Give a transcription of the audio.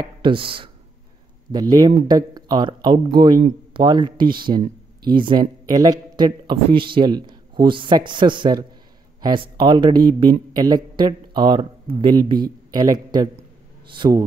Practice, the lame duck or outgoing politician is an elected official whose successor has already been elected or will be elected soon.